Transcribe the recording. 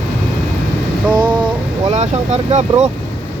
So, wala siyang karga, bro.